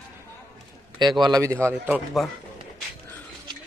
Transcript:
Pack वाला भी दिखा देता हूँ एक बार।